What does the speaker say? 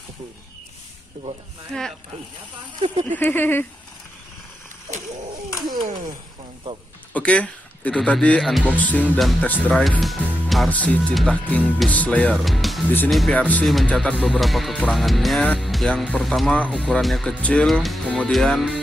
Coba. Mantap. Oke, itu tadi unboxing dan test drive RC Cheetah King Beast Slayer. Di sini PRC mencatat beberapa kekurangannya. Yang pertama, ukurannya kecil, kemudian